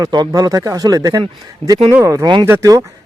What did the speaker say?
ত্বক ভালো থাকে। আসলে দেখেন যে কোনো রং জাতীয়।